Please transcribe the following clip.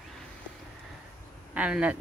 I'm not.